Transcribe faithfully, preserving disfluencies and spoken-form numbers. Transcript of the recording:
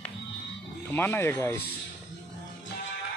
Kemana ya guys?